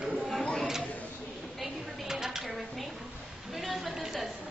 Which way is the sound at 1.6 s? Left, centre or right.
Centre.